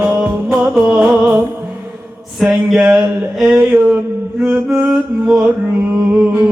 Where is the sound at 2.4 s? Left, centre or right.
Centre.